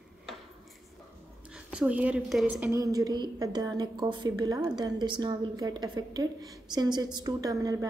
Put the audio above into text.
So here if there is any injury at the neck of fibula, then this nerve will get affected. Since its two terminal